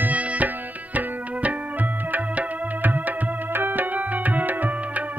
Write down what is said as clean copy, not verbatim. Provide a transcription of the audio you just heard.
(no speech)